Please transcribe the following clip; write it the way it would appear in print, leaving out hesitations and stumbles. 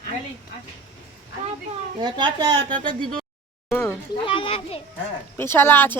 Tata tata দিল। পিছালা আছে।